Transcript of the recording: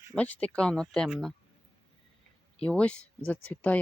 Бачите, яка вона темна. І ось зацвітає.